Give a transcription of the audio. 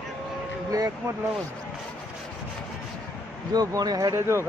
બ્લેકમાં જ લવન. જો પાણી હેડે જો.